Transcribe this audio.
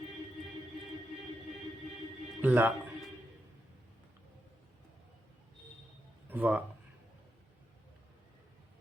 ల, వ.